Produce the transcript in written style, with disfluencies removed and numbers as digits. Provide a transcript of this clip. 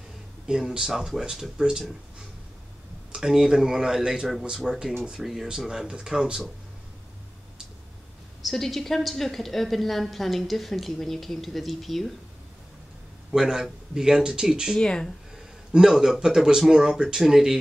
In southwest of Britain. And even when I later was working 3 years in Lambeth Council. So did you come to look at urban land planning differently when you came to the DPU? When I began to teach? Yeah. No, but there was more opportunity.